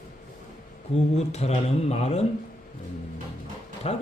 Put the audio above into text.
구구타라는 말은.